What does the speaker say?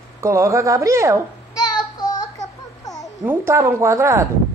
Coloca Gabriel. Não, coloca papai. Não tava um quadrado?